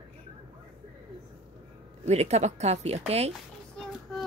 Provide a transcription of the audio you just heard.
With a cup of coffee, okay?